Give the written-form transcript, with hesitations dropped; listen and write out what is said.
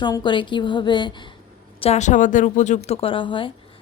করে কিভাবে চাষাবাদের উপযুক্ত করা হয়।